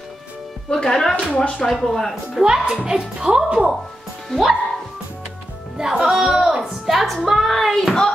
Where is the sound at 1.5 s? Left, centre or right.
Centre.